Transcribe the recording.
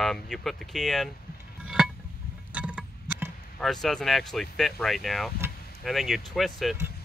You put the key in. Ours doesn't actually fit right now. And then you twist it.